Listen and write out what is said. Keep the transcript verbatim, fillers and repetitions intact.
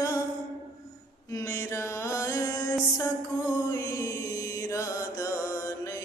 मेरा ऐसा कोई इरादा।